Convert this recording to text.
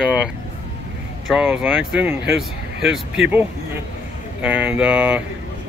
Charles Langston and his people, and.